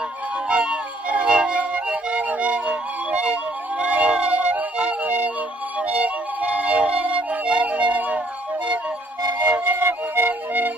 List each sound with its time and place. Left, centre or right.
0.5 s music: right
5.8 s flute: right
9.4 s music: right
9.8 s flute: right